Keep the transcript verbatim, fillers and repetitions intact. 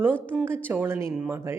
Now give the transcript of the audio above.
குலோத்துங்க சோழனின் மகள்.